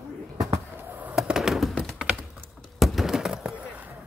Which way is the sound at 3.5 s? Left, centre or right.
Right.